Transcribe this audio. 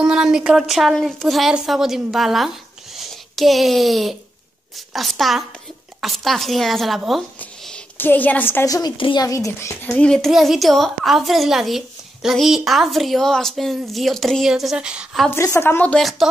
Ένα μικρό challenge που θα έρθω από την μπάλα και αυτά για να θέλω να πω. Και για να σας καλύψω με τρία βίντεο. Δηλαδή με τρία βίντεο αύριο δηλαδή αύριο, ας πούμε 2, 3, 4, αύριο θα κάνω το έκτο.